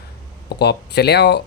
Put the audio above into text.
ประกอบเสร็จแล้ว